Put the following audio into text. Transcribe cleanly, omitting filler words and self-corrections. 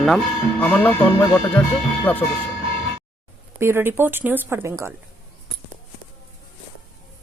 নাম? আমার নাম তন্ময় ভট্টাচার্য, ক্লাব সদস্য। Bureau report, news for Bengal.